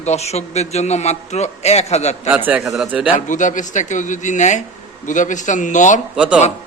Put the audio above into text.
দর্শকদের জন্য মাত্র 1000 টাকা। আচ্ছা, 1000। আচ্ছা, এটা আর বুদাপেস্টটা কেউ যদি নেয়, বুদাপেস্টটা নর কত?